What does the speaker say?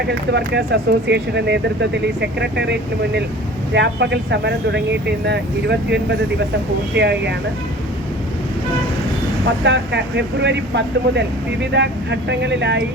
Health workers അസോസിയേഷന്റെ നേതൃത്വത്തിൽ ഈ സെക്രട്ടേറിയറ്റിന് മുന്നിൽ രാപ്പകൽ സമരം തുടങ്ങിയിട്ട് ഇന്ന് 29 ദിവസം പൂർത്തിയാകുകയാണ്. ഫെബ്രുവരി 10 മുതൽ വിവിധ ഘട്ടങ്ങളിലായി.